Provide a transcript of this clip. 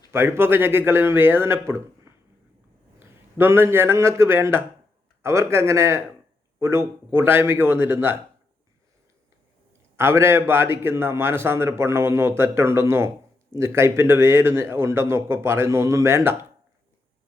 പഴുപ്പൊക്കെ ഞെക്കിക്കളയുമ്പോൾ വേദനപ്പെടും. ഇതൊന്നും ജനങ്ങൾക്ക് വേണ്ട. അവർക്കങ്ങനെ ഒരു കൂട്ടായ്മയ്ക്ക് വന്നിരുന്നാൽ അവരെ ബാധിക്കുന്ന മാനസാന്തരപ്പെടണമെന്നോ തെറ്റുണ്ടെന്നോ കയ്പിന്റെ വേര് ഉണ്ടെന്നോ ഒക്കെ പറയുന്ന ഒന്നും വേണ്ട.